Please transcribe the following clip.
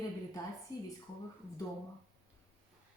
Реабілітації військових вдома.